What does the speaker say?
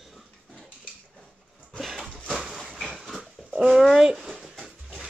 Alright.